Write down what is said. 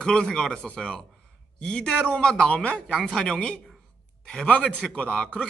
그런 생각을 했었어요. 이대로만 나오면 양산형이 대박을 칠 거다. 그렇게.